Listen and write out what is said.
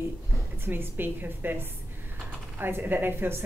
To me speak of this, that they feel so